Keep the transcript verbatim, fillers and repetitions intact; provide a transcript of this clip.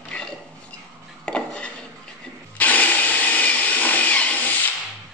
(no speech)